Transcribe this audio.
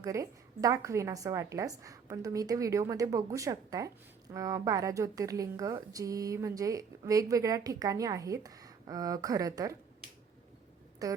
वगैरे दाखवेन असं वाटल्यास. पण तुम्ही इथे व्हिडिओमध्ये बघू शकताय 12 ज्योतिर्लिंग जी म्हणजे वेगवेगळ्या ठिकाणी आहेत खरं तर. तर.